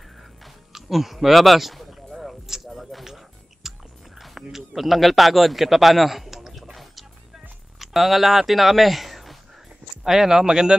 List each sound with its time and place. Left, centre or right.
0.2 s a sound: centre
4.2 s a man's voice: centre
10.0 s speech: centre